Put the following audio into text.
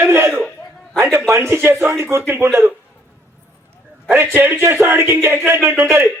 లేదు. అంటే మంచి చేస్తున్నవాడికి గుర్తింపు ఉండదు, అరే చెడు చేస్తున్నవాడికి ఇంకా ఎంకరేజ్మెంట్ ఉంటుంది.